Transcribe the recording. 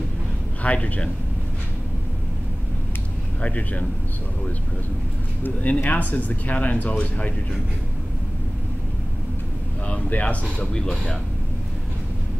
Hydrogen. Hydrogen is always present. In acids, the cation is always hydrogen. The acids that we look at.